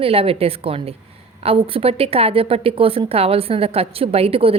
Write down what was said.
ఇలా పెట్టేసుకోండి. ఆ ఉక్సు పట్టి కాజా పట్టి కోసం కావాల్సిన ఖర్చు బయటకు.